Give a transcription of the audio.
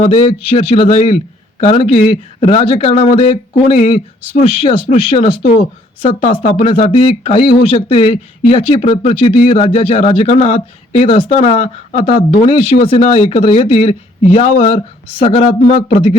मध्ये चर्चेला जाईल, कारण की राजकारणामध्ये कोणी स्पृश्य अस्पृश्य नसतो. सत्ता स्थापनेसाठी काही होऊ शकते याची प्रचिती राज्याच्या राजकारणात येत असताना आता दोन्ही शिवसेना एकत्र येतील यावर सकारात्मक प्रतिक्रिया.